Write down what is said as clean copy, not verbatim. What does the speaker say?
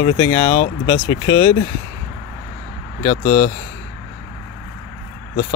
Everything out the best we could. Got the